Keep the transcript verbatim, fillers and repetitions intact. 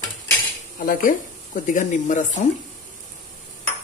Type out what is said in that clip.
అలాగే కొద్దిగా నిమ్మరసం.